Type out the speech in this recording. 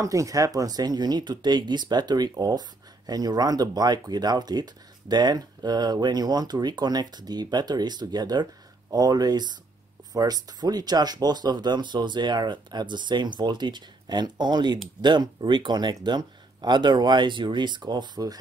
Something happens and you need to take this battery off and you run the bike without it, then when you want to reconnect the batteries together, always first fully charge both of them so they are at the same voltage and only them reconnect them. Otherwise you risk of